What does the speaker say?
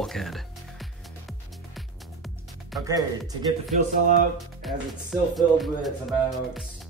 Bulkhead. Okay, to get the fuel cell out, as it's still filled with about